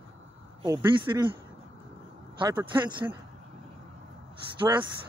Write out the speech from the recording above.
Obesity, hypertension, stress.